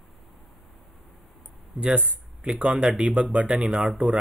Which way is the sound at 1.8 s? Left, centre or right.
Right.